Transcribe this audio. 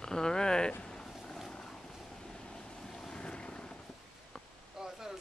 All right.